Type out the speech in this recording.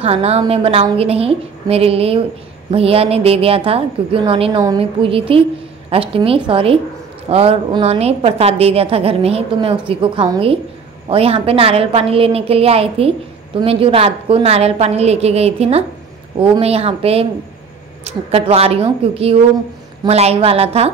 खाना मैं बनाऊंगी नहीं, मेरे लिए भैया ने दे दिया था, क्योंकि उन्होंने नवमी पूजी थी, अष्टमी सॉरी, और उन्होंने प्रसाद दे दिया था घर में ही, तो मैं उसी को खाऊंगी। और यहाँ पे नारियल पानी लेने के लिए आई थी, तो मैं जो रात को नारियल पानी लेके गई थी ना, वो मैं यहाँ पे कटवा रही हूँ, क्योंकि वो मलाई वाला था।